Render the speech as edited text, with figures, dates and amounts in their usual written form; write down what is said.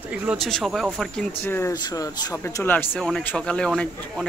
এগুলো হচ্ছে সবাই অফার কিনছে, শপে চলে আসছে অনেক সকালে, অনেক অনেক।